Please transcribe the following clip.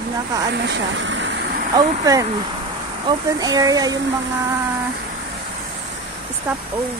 Naka ano siya. Open. Open area yung mga stop over.